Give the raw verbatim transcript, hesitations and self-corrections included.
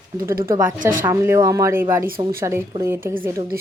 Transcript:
দুটো দুটো বাচ্চা সামলেও আমার এই বাড়ি সংসারের পুরো এ থেকে জেড অবধি।